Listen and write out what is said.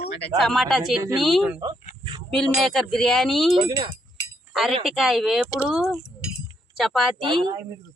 టమాటా chutney, meal maker biryani, అరటికాయ వేపుడు, చపాతి.